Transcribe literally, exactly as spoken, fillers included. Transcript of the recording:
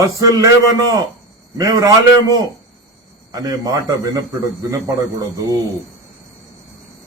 బస్సులు లేవనో మేము రాలేము అనే మాట వినపడ వినపడకూడదు.